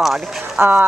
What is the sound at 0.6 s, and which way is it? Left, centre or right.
Speech, right.